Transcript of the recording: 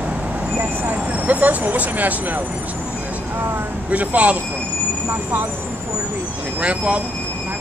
Yes, I do. But first of all, what's your nationality? Where's your father from? My father's from Puerto Rico. And your grandfather? My